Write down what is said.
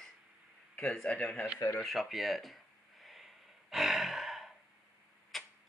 Because I don't have Photoshop yet.